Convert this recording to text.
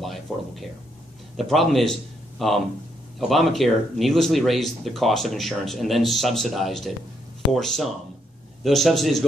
By Affordable Care. The problem is Obamacare needlessly raised the cost of insurance and then subsidized it for some. Those subsidies go